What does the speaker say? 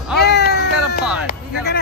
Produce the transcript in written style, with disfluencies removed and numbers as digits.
Oh, we got a pot. You're gonna